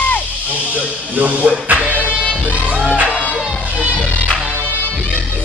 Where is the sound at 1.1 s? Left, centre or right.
Right.